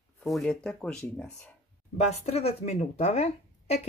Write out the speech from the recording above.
Folje të kuzhinës. Mbas 30 minutave e.